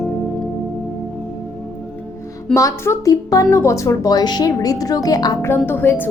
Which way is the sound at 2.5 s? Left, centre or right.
Left.